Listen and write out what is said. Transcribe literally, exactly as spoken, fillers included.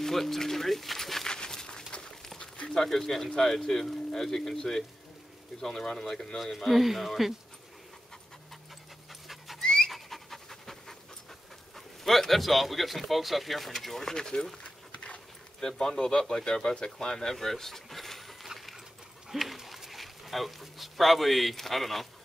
Flip, Tucker, ready? Tucker's getting tired too, as you can see. He's only running like a million miles an hour. But that's all. We got some folks up here from Georgia too. They're bundled up like they're about to climb Everest. I, it's probably, I don't know,